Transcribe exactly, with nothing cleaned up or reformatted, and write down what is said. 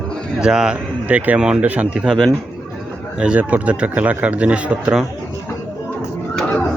যা দেখে মনটা শান্তি পাবেন। এই যে পর্যটক এলাকার জিনিসপত্র।